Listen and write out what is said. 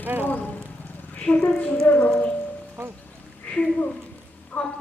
মন সে তো চির রঙিন, শুধু।